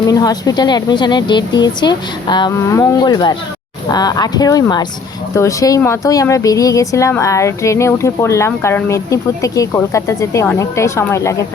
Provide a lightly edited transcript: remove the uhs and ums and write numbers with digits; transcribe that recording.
হসপিটালে অ্যাডমিশানের ডেট দিয়েছে মঙ্গলবার 18ই মার্চ। তো সেই মতোই আমরা বেরিয়ে গেছিলাম আর ট্রেনে উঠে পড়লাম, কারণ মেদিনীপুর থেকে কলকাতা যেতে অনেকটাই সময় লাগে।